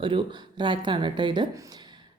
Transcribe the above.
ഒരു റാക്കാണ് കേട്ടോ ഇത്.